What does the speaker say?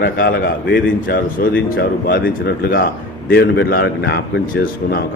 రకాలుగా వేధించారు, శోధించారు, బాధించినట్లుగా దేవుని బిడ్డలారా జ్ఞాపకం చేసుకుందాం.